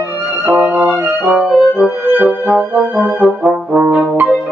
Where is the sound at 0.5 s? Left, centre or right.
Right.